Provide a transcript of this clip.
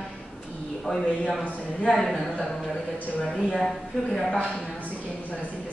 Y hoy veíamos en el diario una nota con Guerricaechevarría, creo que era Página, no sé quién hizo la síntesis.